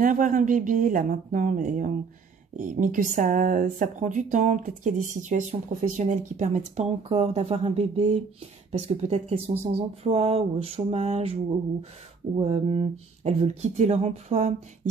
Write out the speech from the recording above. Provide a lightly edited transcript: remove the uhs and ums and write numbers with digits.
Avoir un bébé là maintenant, mais que ça prend du temps. Peut-être qu'il y a des situations professionnelles qui permettent pas encore d'avoir un bébé, parce que peut-être qu'elles sont sans emploi ou au chômage ou elles veulent quitter leur emploi.